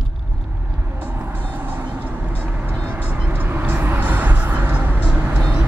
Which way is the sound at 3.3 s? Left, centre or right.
Right.